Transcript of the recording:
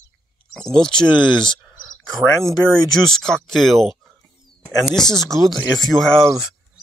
Welch's cranberry juice cocktail. And this is good if you have.